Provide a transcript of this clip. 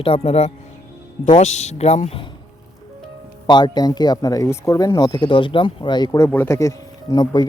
আপনারা 10 গ্রাম পার ট্যাঙ্কে আপনারা ইউজ করবেন, 9 থেকে 10 গ্রাম। ওরা এ করে বলে থাকে 90।